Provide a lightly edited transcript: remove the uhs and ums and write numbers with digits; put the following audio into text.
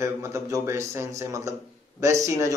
मतलब जो best scene है, मतलब बेस्ट सीन है जो।